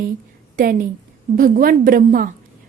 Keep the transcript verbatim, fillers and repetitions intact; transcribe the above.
त्याने भगवान ब्रह्मा.